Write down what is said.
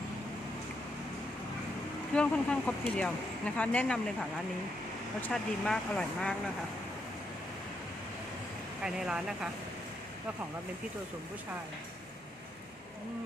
เครื่องค่อนข้างครบทีเดียวนะคะ แนะนำเลยค่ะร้านนี้รสชาติดีมากอร่อยมากนะคะ ภายในร้านนะคะ เจ้าของร้านเป็นพี่ตัวสูงผู้ชาย